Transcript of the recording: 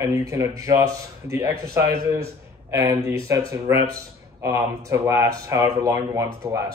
And you can adjust the exercises and the sets and reps to last however long you want it to last.